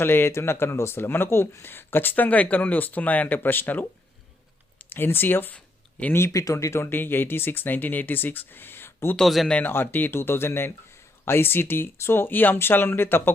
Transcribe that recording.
ఏవైతే ఉన్నాయో అక్కడ నుండి వస్తున్నాయి. మనకు ఖచ్చితంగా ఇక్కడ నుండి వస్తున్నాయంటే ప్రశ్నలు NCF, NEP 2020, 86, 1986, 2009, RTE 2009, ICT. So ఈ అంశాల నుండి తప్పకుండా.